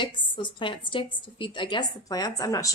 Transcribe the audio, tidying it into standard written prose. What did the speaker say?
Those plant sticks to feed, I guess, the plants. I'm not sure.